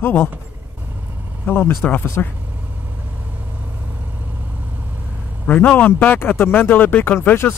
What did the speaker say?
Oh well. Hello, Mr. Officer. Right now I'm back at the Mandalay Bay Convention.